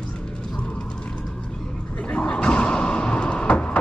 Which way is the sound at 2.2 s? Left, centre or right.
Left.